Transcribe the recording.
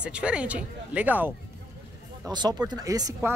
Esse é diferente, hein? Legal. Então só oportunidade. Esse quadro.